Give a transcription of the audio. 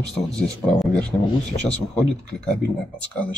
Вот здесь в правом верхнем углу сейчас выходит кликабельная подсказочка.